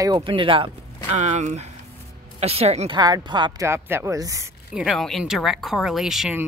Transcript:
I opened it up, a certain card popped up that was, you know, in direct correlation.